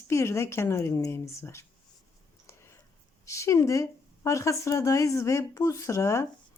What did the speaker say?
Bir de kenar ilmeğimiz var. Şimdi arka sıradayız ve bu sıra.